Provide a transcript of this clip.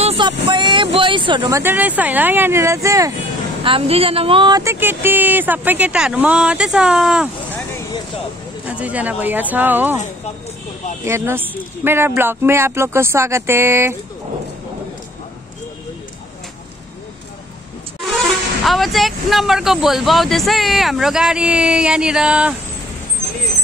सबै बोइसहरू मात्रै रहेछ हैन यहाँनिर चाहिँ। हामी दुईजना मात्रै केटी, सबै केटाहरू मात्रै छ। दुईजना भैया छ हो। हेर्नुहोस्, मेरा ब्लग में आप लोग को स्वागत है। अब चाहिँ एक नम्बरको भोल्भो आउँदैछ है हाम्रो गाडी यहाँनिर।